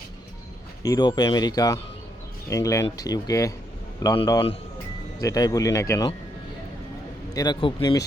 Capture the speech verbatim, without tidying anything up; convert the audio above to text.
Europe, America, England, U K, London, যেটাই বলি না কেন, এরা খুব নিমিষে।